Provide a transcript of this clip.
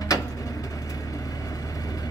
(no speech)